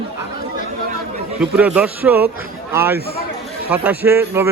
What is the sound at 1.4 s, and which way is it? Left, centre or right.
A man's voice, centre.